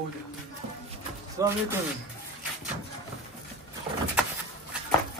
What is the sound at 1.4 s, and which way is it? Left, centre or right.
Speech, centre.